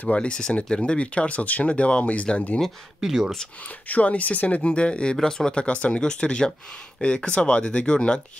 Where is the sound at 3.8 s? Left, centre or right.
Left.